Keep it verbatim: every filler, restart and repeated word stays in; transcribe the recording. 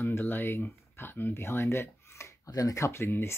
Underlaying pattern behind it. I've done a couple in this.